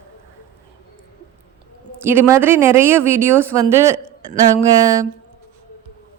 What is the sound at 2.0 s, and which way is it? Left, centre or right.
A woman's voice, centre.